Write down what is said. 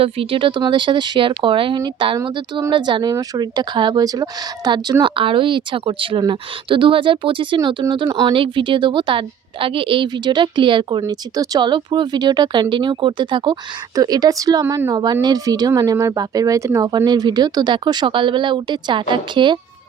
ভিডিওটা তোমাদের সাথে শেয়ার করাই হয়নি। তার মধ্যে তো তোমরা জানোই আমার শরীরটা খারাপ হয়েছিল, তার জন্য আরোই ইচ্ছা করছিল না। তো 2025-এ নতুন নতুন অনেক ভিডিও দেবো, তার আগে এই ভিডিওটা ক্লিয়ার করে নিচ্ছি। তো চলো পুরো ভিডিওটা কন্টিনিউ করতে থাকো। তো এটা ছিল আমার নবান্নের ভিডিও, মানে আমার বাপের বাড়িতে নবান্নের ভিডিও। তো দেখো সকালবেলা উঠে চাটা খেয়ে।